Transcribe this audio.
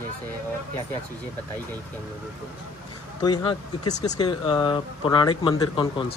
जैसे और क्या क्या चीज़ें बताई गई थी हम लोगों को। तो यहाँ किस किस के पौराणिक मंदिर कौन कौन से?